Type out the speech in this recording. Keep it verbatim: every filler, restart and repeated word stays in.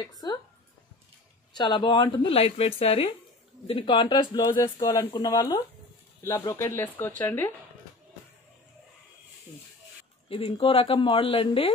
చాలా బాగుంటుంది, light weight sari. దీన్ని కాంట్రాస్ట్ బ్లౌజ్ వేసుకోవాలనుకున్న వాళ్ళు ఇలా బ్రొకెట్లు వేసుకోవచ్చండి. ఇది ఇంకో రకం మోడల్ అండి.